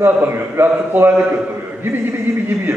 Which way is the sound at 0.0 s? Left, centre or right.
Right.